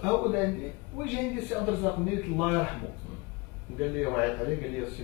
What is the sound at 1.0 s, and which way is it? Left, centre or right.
Speech, centre.